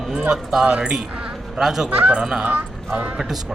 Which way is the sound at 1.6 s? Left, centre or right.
Centre.